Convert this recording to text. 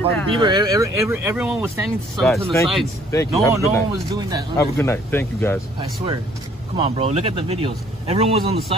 Bieber, everyone was standing to the sides. Thank you. No one was doing that. Have a good night. Thank you, guys. I swear. Come on, bro. Look at the videos. Everyone was on the side.